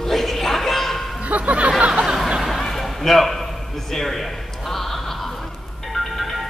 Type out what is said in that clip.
Lady Gaga? No, Miseria. Ah.